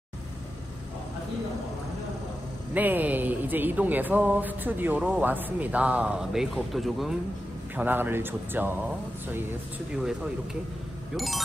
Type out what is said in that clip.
네, 이제 이동해서 스튜디오로 왔습니다. 메이크업도 조금 변화를 줬죠. 저희 스튜디오에서 이렇게.